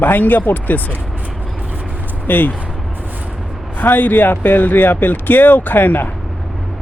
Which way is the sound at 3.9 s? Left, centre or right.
Left.